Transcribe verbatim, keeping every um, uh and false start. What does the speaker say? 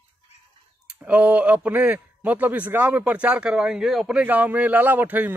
और अपने मतलब इस गांव में प्रचार करवाएंगे, अपने गांव में लाला बठई में।